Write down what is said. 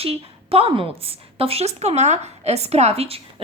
Pomóc. To wszystko ma sprawić,